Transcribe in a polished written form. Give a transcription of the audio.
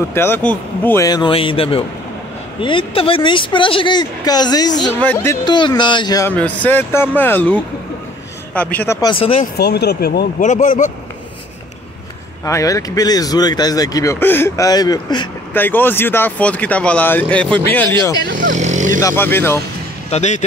Nutella com bueno ainda, meu. Eita, vai nem esperar chegar em casa, hein? Vai detonar já, meu. Cê tá maluco. A bicha tá passando é fome, tropinha. Bora, bora, bora. Ai, olha que belezura que tá isso daqui, meu. Ai, meu. Tá igualzinho da foto que tava lá. É, foi bem ali, ó. E dá pra ver, não. Tá derretendo.